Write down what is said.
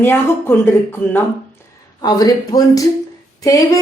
கொண்டிருக்கும் நாம் அவரை போன்று தேவை.